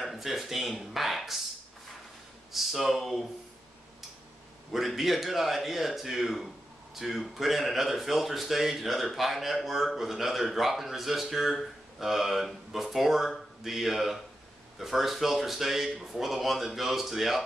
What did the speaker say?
115 max. So would it be a good idea to put in another filter stage, another pi network with another drop-in resistor before the first filter stage, before the one that goes to the